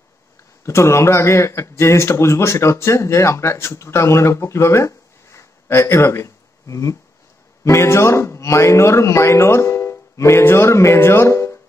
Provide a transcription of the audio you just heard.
তো চলুন আমরা আগে যে জিনিসটা বুঝবো সেটা হচ্ছে যে আমরা সূত্রটা মনে রাখবো কিভাবে, এভাবে: Major minor minor major major।